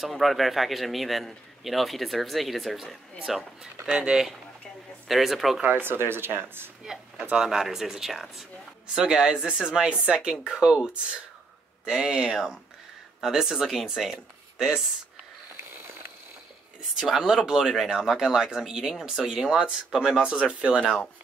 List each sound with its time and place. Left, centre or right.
0.0 s a man's voice: centre
5.7 s speech: right
6.8 s a sound: centre
7.4 s a man's voice: centre
8.9 s speech: centre
11.9 s speech: centre
17.1 s speech: centre